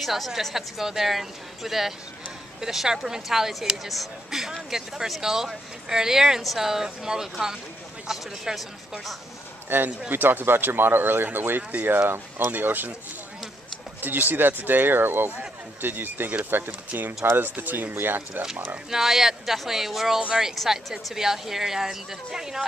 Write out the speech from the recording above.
So just have to go there and with a sharper mentality, just get the first goal earlier, and so more will come after the first one, of course. And we talked about your motto earlier in the week, the Own the Ocean. Did you see that today, or did you think it affected the team? How does the team react to that motto? No, yeah, definitely. We're all very excited to be out here, and